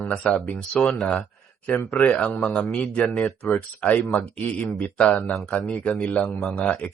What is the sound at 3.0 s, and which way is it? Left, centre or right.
Speech, centre.